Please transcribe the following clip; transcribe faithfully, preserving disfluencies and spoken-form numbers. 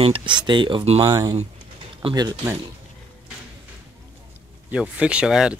State of mind. I'm here to, man. Yo, fix your attitude.